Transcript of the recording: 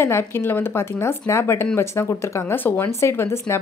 நாப்கினில் வந்து பார்த்தீங்கன்னா snap button வச்சு தான் கொடுத்துருக்காங்க. So one side வந்து ஸ்னாப்